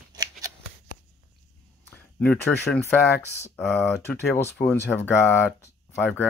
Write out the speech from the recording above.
Nutrition facts, 2 tablespoons have got 5 grams.